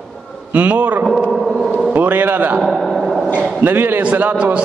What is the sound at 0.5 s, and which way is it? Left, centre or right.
A man's voice, right.